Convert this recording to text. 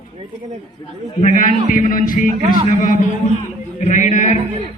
Lagaan team నుంచి Krishnababu rider.